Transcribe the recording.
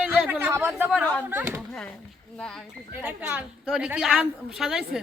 খাবার দাবার আনতে হ্যাঁ। তো কি সাজাইছে?